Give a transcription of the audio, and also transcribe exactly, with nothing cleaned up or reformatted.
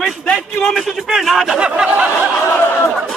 Aguento dez quilômetros de pernada.